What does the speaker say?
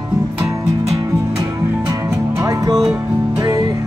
Michael J.